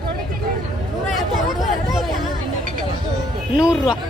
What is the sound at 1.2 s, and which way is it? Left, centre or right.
Speech, centre.